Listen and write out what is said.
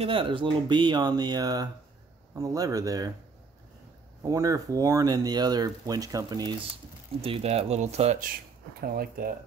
Look at that, there's a little B on the lever there. I wonder if Warn and the other winch companies do that little touch. I kind of like that.